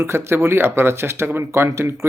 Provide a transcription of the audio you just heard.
ক্ষেত্রে বলি, আপনারা চেষ্টা করবেন কন্টেন্ট।